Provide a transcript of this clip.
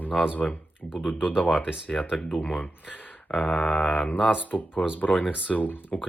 Назви будуть додаватися, я так думаю. Наступ Збройних сил України.